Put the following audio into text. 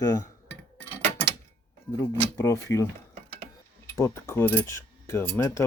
Drugi profil, podkładeczka metal.